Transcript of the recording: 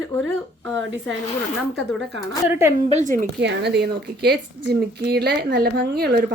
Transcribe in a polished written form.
ഒരു ഡിസൈനും കൂടെ ഉണ്ട്, നമുക്കതൂടെ കാണാം. ഒരു ടെമ്പിൾ ജിമിക്കിയാണ്. ദേ നോക്കിക്കേ, ജിമിക്കിയിലെ നല്ല ഭംഗിയുള്ളൊരു